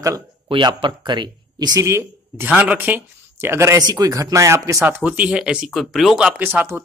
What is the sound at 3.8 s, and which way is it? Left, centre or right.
Speech, right.